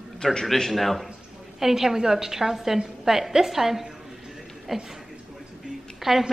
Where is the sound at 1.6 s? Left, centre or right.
Centre.